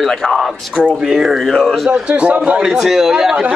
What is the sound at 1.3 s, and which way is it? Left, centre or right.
Speech, centre.